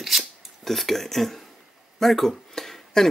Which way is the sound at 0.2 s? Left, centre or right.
Centre.